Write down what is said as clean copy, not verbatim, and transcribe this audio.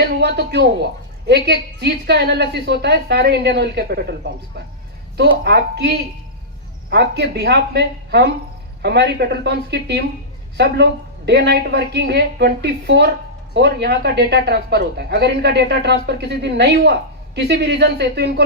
हुआ तो क्यों हुआ, एक एक चीज का एनालिसिस होता है सारे इंडियन ऑयल के पेट्रोल पंप्स पर। तो आपके बिहाफ में हम, हमारी पेट्रोल पंप्स की टीम, सब लोग day night working है, 24 और यहाँ का डेटा ट्रांसफर होता है। अगर इनका डेटा ट्रांसफर किसी दिन नहीं हुआ किसी भी रीजन से, तो इनको।